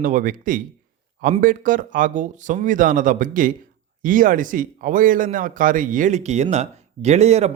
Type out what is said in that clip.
ಎನ್ನುವ ವ್ಯಕ್ತಿ ಅಂಬೇಡ್ಕರ್ ಹಾಗೂ ಸಂವಿಧಾನದ ಬಗ್ಗೆ ಹೀಯಾಳಿಸಿ ಅವಹೇಳನಕಾರಿ ಹೇಳಿಕೆಯನ್ನು ಗೆಳೆಯರ.